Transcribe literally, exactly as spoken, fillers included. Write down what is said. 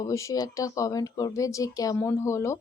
অবশ্যই একটা কমেন্ট করবে যে কেমন হলো।